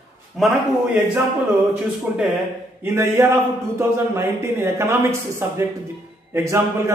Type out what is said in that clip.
మనకు ఎగ్జాంపుల్ చూసుకుంటే in the year of 2019 economics subject ఎగ్జాంపుల్గా.